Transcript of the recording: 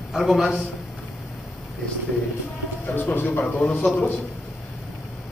Algo más, tal vez conocido para todos nosotros.